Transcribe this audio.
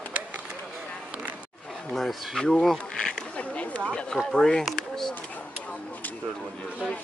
Nice view. Capri.